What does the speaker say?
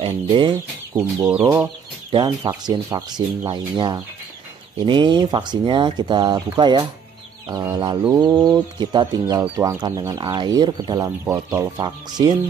ND, Gumboro, dan vaksin-vaksin lainnya. Ini vaksinnya kita buka ya. Lalu kita tinggal tuangkan dengan air ke dalam botol vaksin.